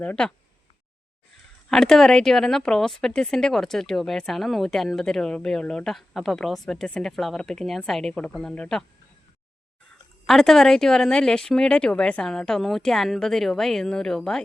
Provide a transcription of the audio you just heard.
കേട്ടോ. അടുത്ത വെറൈറ്റി പറയുന്നത് പ്രോസ്പെക്ടസിന്റെ കുറച്ച് ട്യൂബേഴ്സാണ്. 150 രൂപയുള്ളൂ കേട്ടോ. അപ്പോൾ പ്രോസ്പെക്ടസിന്റെ ഫ്ലവർ പിക്ക് ഞാൻ സൈഡിൽ കൊടുക്കുന്നുണ്ട് കേട്ടോ. അടുത്ത വെറൈറ്റി പറയുന്നത് ലക്ഷ്മിയുടെ ട്യൂബേഴ്സാണ് കേട്ടോ. 150 രൂപ, 200 രൂപ,